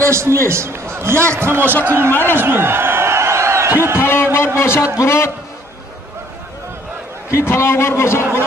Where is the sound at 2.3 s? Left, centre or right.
Right.